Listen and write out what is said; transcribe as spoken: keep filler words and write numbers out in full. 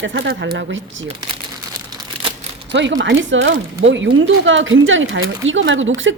때 사다 달라고 했지요. 저 이거 많이 써요. 뭐 용도가 굉장히 다양해요. 이거 말고 녹색.